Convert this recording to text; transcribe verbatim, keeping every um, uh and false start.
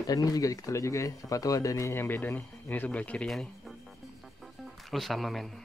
Dan ini juga kita lihat juga ya, siapa tahu ada nih yang beda nih. Ini sebelah kirinya nih. Lu sama men.